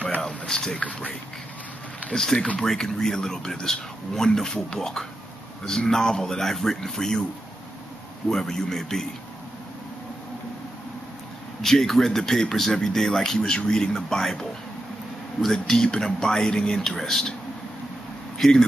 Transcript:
Well, let's take a break. Let's take a break and read a little bit of this wonderful book, this novel that I've written for you, whoever you may be. Jake read the papers every day like he was reading the Bible, with a deep and abiding interest, hitting the